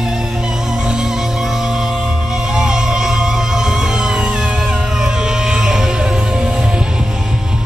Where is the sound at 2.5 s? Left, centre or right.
Centre.